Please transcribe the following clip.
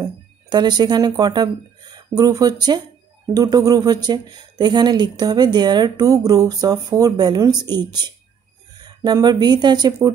তাহলে সেখানে কটা গ্রুপ হচ্ছে? দুটো গ্রুপ হচ্ছে। তো এখানে লিখতে হবে, there are two groups of four balloons each. Number বিতে আছে, put